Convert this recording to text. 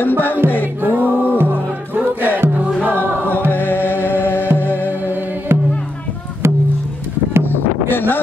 Bam de pu, thu ke tu lo e. Kena.